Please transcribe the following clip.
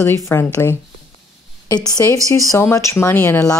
Friendly. It saves you so much money and allows